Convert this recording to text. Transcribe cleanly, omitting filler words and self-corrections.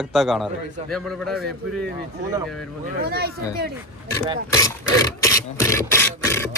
കാണാറ്. നമ്മളിവിടെ വേപ്പൂര് ബീച്ചിൽ വരുമ്പോ.